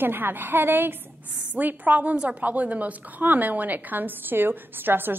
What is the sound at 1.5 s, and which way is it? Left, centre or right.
A woman's voice, right.